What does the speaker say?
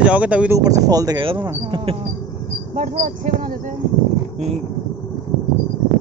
जाओगे तभी तो ऊपर से फॉल दिखेगा तुम्हें। बट थोड़ा अच्छे बना देते हैं।